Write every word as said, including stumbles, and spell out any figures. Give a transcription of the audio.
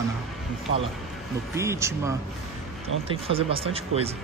Como fala, no Pitman. Então tem que fazer bastante coisa.